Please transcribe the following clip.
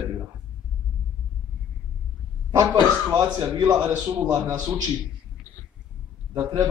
Uradi. Takva je situacija bila, a Resulullah nas uči da treba.